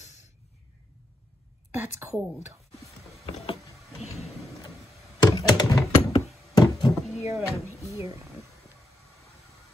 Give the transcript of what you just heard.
That's cold. You're on. You're on.